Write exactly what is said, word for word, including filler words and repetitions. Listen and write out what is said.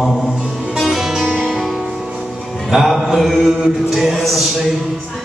I moved to Tennessee.